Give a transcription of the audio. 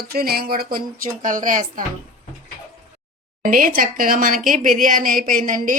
నేను కూడా కొంచెం కలర్ వేస్తాను అండి. చక్కగా మనకి బిర్యానీ అయిపోయిందండి.